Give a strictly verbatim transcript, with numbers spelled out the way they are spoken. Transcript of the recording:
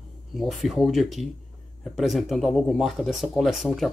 Um off-road aqui, representando a logomarca dessa coleção que a